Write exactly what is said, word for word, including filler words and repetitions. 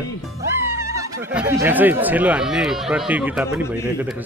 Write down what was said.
यहाँ चाहिँ छेलो हान्ने प्रतियोगिता पनि भइरहेको देख्न।